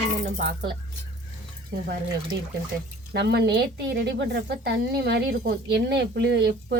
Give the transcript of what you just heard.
இன்னும் பார்க்கல. இங்கே பாருங்க எப்படி இருக்குன்ட்டு. நம்ம நேத்தி ரெடி பண்ணுறப்ப தண்ணி மாதிரி இருக்கும். எண்ணெய் எப்போ.